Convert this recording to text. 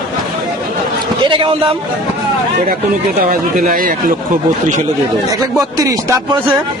এটা কেমন দাম? এটা কোনো ক্রেতা ভাই যদি নেয় 1,32,000 হলে দিয়ে দেবো। 1,32,000। দাঁত পড়েছে?